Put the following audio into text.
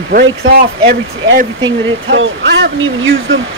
Breaks off everything that it touches. So I haven't even used them.